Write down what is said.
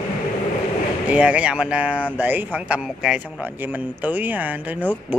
Thì cả nhà mình để khoảng tầm một ngày xong rồi anh chị mình tưới nước buổi.